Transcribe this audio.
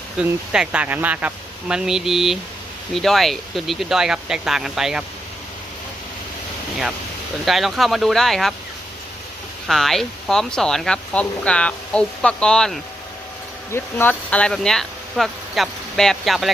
กึ่งแตกต่างกันมากครับ มันมีดีมีด้อยจุดดีจุดด้อยครับ แตกต่างกันไปครับ นี่ครับสนใจลองเข้ามาดูได้ครับ ขายพร้อมสอนครับพร้อมอุปกรณ์ ยึดน็อตอะไรแบบเนี้ยเพื่อจับแบบจับอะไร